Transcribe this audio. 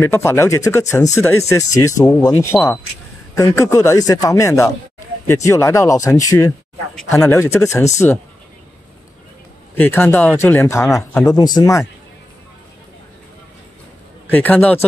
没办法了解这个城市的一些习俗文化跟各个的一些方面的，也只有来到老城区才能了解这个城市。可以看到这莲旁啊，很多东西卖。可以看到这。